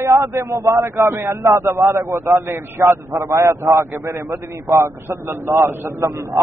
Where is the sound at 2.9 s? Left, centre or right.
Right.